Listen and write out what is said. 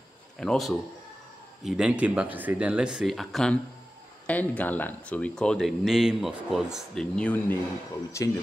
And also, he then came back to say, then let's say Akan and Galand. So we call the name, of course, the new name, or we change the